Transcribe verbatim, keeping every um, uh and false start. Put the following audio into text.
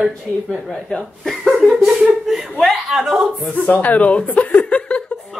Achievement right here. We're adults. There's something. Adults.